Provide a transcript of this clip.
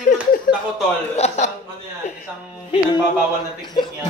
Nako, tol. Isang, ano yan, isang pinagbabawal na technique niya.